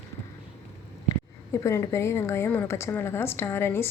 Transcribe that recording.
இப்போ 2 பெரிய வெங்காயம், 3 பச்சை மிளகாய், ஸ்டார் அனீஸ்,